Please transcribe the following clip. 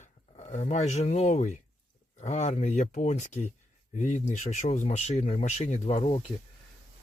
Майже новий, гарний, японський, рідний, що йшов з машиною. Машині 2 роки.